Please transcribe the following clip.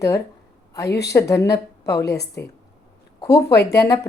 तर आयुष्य धन्य पावले असते. खूप वैद्यांना.